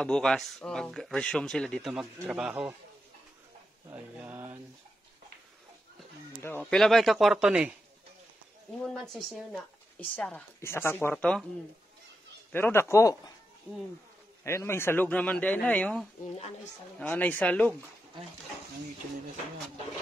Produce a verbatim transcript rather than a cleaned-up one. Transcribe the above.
Bukas, Oo. Mag-resume sila dito magtrabaho. Ayan. Daw. Pila ba ka kwarto ni? Ingon man si siya na isa ra. Isa ka kwarto? Mm. Pero dako. Mm. Ayun, may salog naman din ay, oh. Mm, ano isa lang. Anay salog. Ay, ang tsinelas niyo.